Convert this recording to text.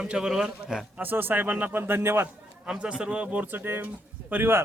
आमच्या बरोबर. असं साहेबांना पण धन्यवाद. आमचा सर्व बोरचटे परिवार.